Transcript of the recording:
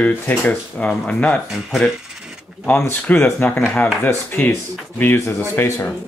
Take a nut and put it on the screw that's not going to have this piece be used as a spacer.